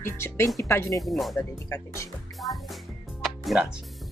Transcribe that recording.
20 pagine di moda dedicate circa. Grazie.